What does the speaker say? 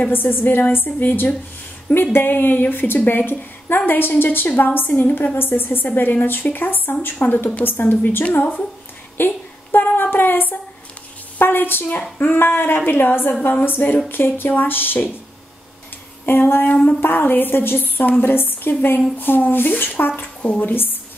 Vocês viram esse vídeo, me deem aí o feedback. Não deixem de ativar o sininho para vocês receberem notificação de quando eu tô postando vídeo novo. E bora lá para essa paletinha maravilhosa. Vamos ver o que que eu achei. Ela é uma paleta de sombras que vem com 24 cores.